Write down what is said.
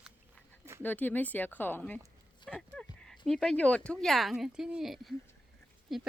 โดยที่ไม่เสียของไง มีประโยชน์ทุกอย่างไงที่นี่ มี